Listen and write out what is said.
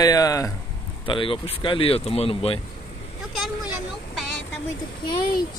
Tá legal pra ficar ali, ó, tomando banho. Eu quero molhar meu pé, tá muito quente.